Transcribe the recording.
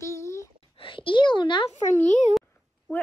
Ew, not from you. Where